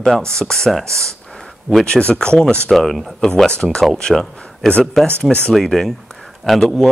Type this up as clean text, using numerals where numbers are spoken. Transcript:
About success, which is a cornerstone of Western culture, is at best misleading and at worst.